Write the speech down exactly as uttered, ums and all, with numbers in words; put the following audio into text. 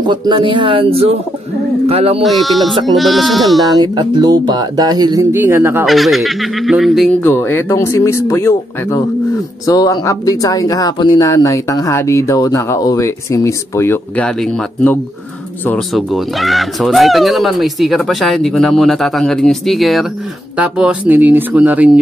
Lungkot na ni Hanzo. Kala mo eh, pinagsakloban na siya ng langit at lupa dahil hindi nga nakauwi noong linggo. Etong si Miss Puyo. Eto. So, ang update sa akin kahapon ni nanay, tanghali daw nakauwi si Miss Puyo galing Matnog, Sorsogon. Ayan. So, nakita niyo naman, may sticker pa siya. Hindi ko na muna tatanggalin yung sticker. Tapos, nilinis ko na rin.